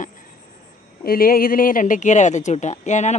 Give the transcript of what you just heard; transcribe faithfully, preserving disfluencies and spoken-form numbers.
இதுலேயே இதுலேயே ரெண்டு கீரை விதைச்சி விட்டேன். ஏன்னா.